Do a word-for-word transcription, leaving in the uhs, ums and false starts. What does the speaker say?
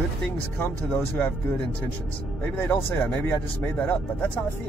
Good things come to those who have good intentions. Maybe they don't say that. Maybe I just made that up, but that's how I feel.